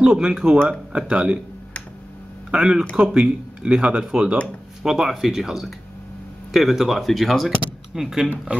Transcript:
المطلوب منك هو التالي: اعمل copy لهذا ال folder وضعه في جهازك. كيف تضع في جهازك؟ ممكن.